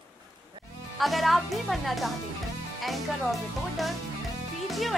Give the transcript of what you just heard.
अगर आप भी बनना चाहते हैं एंकर और रिपोर्टर, वीडियो।